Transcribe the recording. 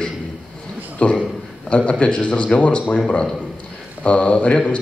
Тоже, опять же, из разговора с моим братом. Рядом с